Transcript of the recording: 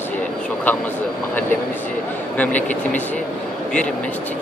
Sokağımızı, mahallemizi, memleketimizi bir mescit.